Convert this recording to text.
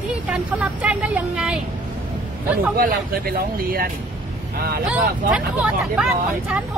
ที่กันเขารับแจ้งได้ยังไง สรุปว่าเราเคยไปร้องเรียน แล้วก็ฟ้อง ฉันโทรจากบ้านของฉัน